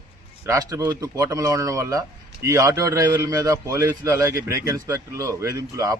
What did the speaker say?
రాష్ట్ర ప్రభుత్వం కూటమిలో ఉండడం వల్ల ఈ ఆటో డ్రైవర్ల మీద పోలీసులు అలాగే బ్రేక్ ఇన్స్పెక్టర్లు వేధింపులు.